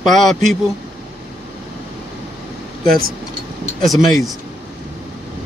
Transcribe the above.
5 people. That's amazing.